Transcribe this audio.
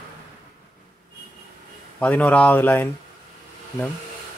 11வது line.